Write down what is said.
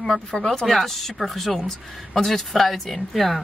Maar bijvoorbeeld, want dat is super gezond. Want er zit fruit in. Ja.